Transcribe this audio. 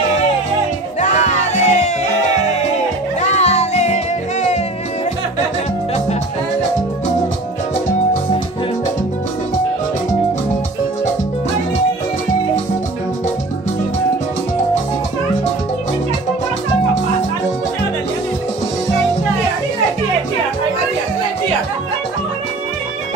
Dale! Dale!